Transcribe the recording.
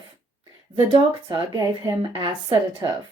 The doctor gave him a sedative.